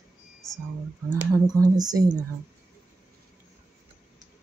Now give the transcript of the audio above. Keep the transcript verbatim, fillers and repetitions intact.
So I'm going to see now.